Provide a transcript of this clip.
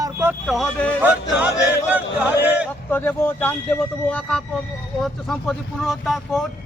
করতে হবে, করতে হবে, করতে হবে। রক্ত দেব, জান দেব, তবু ওয়াকাফ সম্পত্তি পুনরুদ্ধার।